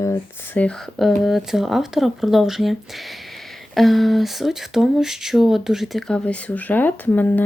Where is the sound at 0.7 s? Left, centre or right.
Centre.